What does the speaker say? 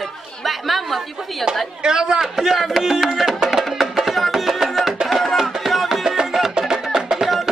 Ba maam ma fii ku fi yëngal. Eva yaa fi yëngal, yaa fi yëngal, Eva yaa fi yëngal.